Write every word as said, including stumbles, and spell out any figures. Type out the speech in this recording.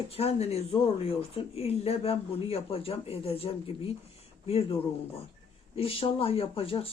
Kendini zorluyorsun. İlle ben bunu yapacağım, edeceğim gibi bir durum var. İnşallah yapacaksın.